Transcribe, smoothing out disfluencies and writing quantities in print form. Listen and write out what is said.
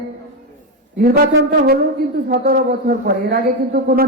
নির্বাচনটা হলেও কিন্তু 17 বছর পরে, এর আগে কিন্তু কোনো।